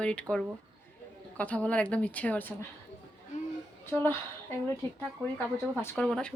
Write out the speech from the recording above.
Edit করব, কথা বলার একদম ইচ্ছে করছে না। চলো এগুলো ঠিকঠাক করি, কাপড় চাপড় ভাঁজ করবো না।